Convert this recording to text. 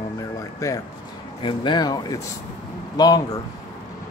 On there like that. And now it's longer.